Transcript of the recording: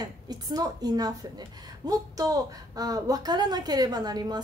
It's not enough ね。もっと分からなければなりま。